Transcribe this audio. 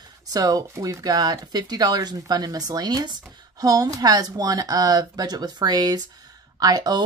So we've got $50 in fun and miscellaneous. Home has one of Budget with Fraise. I owe